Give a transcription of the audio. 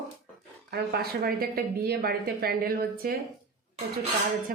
কারণ পাশের বাড়িতে একটা বিয়ে, বাড়িতে প্যান্ডেল হচ্ছে, প্রচুর কাজ আছে।